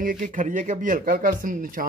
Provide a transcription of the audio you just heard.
कि खरिये के भी हल्का हल्का निशान।